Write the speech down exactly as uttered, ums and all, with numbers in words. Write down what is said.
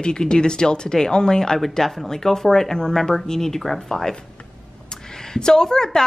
If you could do this deal today only, I would definitely go for it. And remember, you need to grab five. So over at